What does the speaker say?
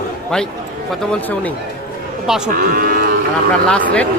ভাই, কত বলছে উনি? 62। আর আপনার লাস্ট রেট?